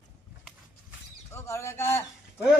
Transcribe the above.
ઓ કાળુ કાકા.